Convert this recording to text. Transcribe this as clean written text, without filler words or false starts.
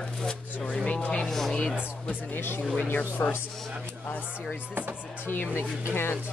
Sorry, maintaining leads was an issue in your first series. This is a team that you can't